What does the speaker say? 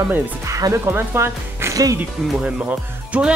بنویسید، همه کامنت کنن، خیلی این مهمه ها. جدا.